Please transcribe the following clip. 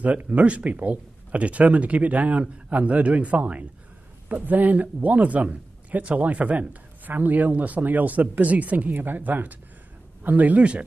That most people are determined to keep it down and they're doing fine. But then one of them hits a life event, family illness, something else, they're busy thinking about that, and they lose it.